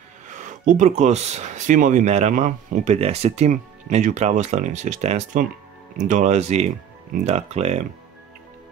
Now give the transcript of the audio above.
Uprkos svim ovim merama u 50. među pravoslavnim sveštenstvom dolazi, dakle,